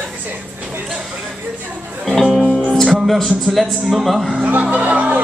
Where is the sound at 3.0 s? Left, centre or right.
Centre.